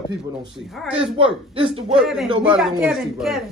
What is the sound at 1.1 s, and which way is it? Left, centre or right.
Speech, centre.